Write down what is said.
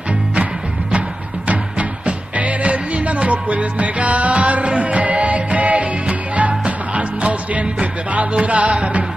Eres linda, no lo puedes negar. Mas no siempre te va a durar.